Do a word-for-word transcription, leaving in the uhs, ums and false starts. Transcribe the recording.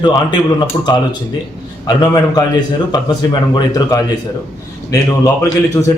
On table ఉన్నప్పుడు call వచ్చింది. అరుణ madam call చేశారు, పద్మశ్రీ మేడం కూడా ఇద్దరు కాల్ చేశారు. నేను లోపలికి వెళ్ళి చూసే.